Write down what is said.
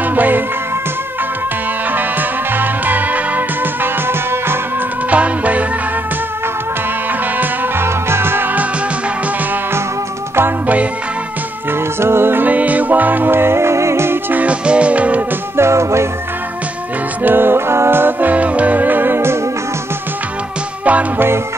Way. One way. One way. There's only one way to heaven. No way. There's no other way. One way.